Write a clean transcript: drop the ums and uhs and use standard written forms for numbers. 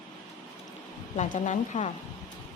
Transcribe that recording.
หลังจากนั้นค่ะ